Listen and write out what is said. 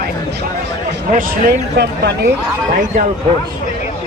Muslim company vital force.